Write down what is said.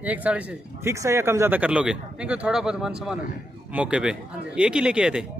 1.40 है। फिक्स है या कम ज़्यादा कर लोगे? नहीं, थोड़ा बहुत मान सम्मान हो जाए मौके पे। एक ही लेके आए थे?